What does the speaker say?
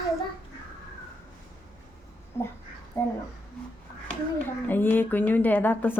അയ്യേ, കുഞ്ഞുവിന്റെ യഥാർത്ഥ.